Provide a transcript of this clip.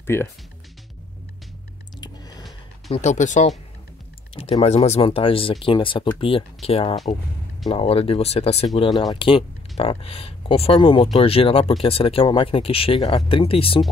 Então, pessoal, tem mais umas vantagens aqui nessa Tupia, que é na hora de você tá segurando ela aqui, tá? Conforme o motor gira lá, porque essa daqui é uma máquina que chega a 35